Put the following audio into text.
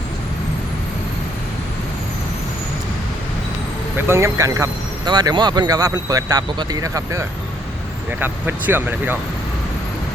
ไปเบิ่งย้ำกันครับ แต่ว่าเดี๋ยวหม้อเพิ่นก็ว่าเพิ่นเปิดตามปกตินะครับ เด้อ นะครับเพิ่นเชื่อมไปเลยพี่น้อง